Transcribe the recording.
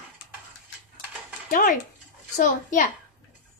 Die. So, yeah.